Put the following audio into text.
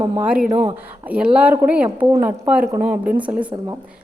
மாறிடும், எல்லாரு கூடயும் எப்போவும் நட்பாக இருக்கணும் அப்படின்னு சொல்லி சொல்லுவான்.